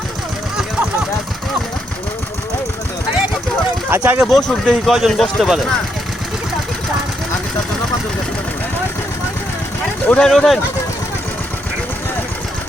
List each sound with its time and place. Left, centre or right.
3.8 s speech: right
4.2 s speech: centre
10.2 s speech: centre